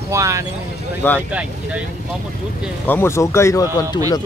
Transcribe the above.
Hoa này, cây cảnh thì đây cũng có một chút. Có một số cây thôi, còn chủ lực.